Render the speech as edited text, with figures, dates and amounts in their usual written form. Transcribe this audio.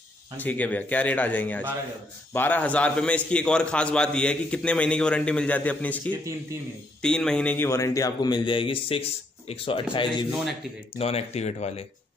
ठीक है भैया, क्या रेट आ जाएंगे आज? 12,000 रुपये में। इसकी एक और ख़ास बात यह है कि कितने महीने की वारंटी मिल जाती है अपनी इसकी? 3 महीने की वारंटी आपको मिल जाएगी। 6 128 GB non activate वाले।